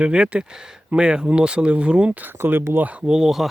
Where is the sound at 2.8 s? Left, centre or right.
Right.